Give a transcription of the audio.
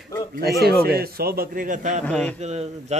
ऐसे हो गए। 100 बकरे का था तो एक।